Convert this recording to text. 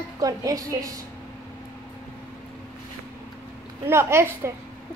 Con estos. No, este.